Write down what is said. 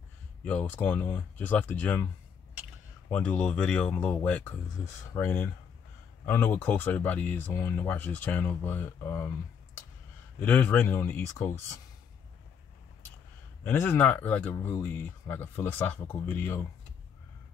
Yo, what's going on? Just left the gym. Want to do a little video. I'm a little wet because it's raining. I don't know what coast everybody is on to watch this channel, but it is raining on the East Coast. And this is not like a really like a philosophical video.